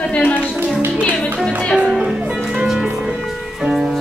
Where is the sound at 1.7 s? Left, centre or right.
Centre.